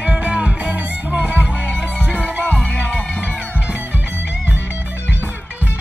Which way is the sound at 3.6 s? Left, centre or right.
Right.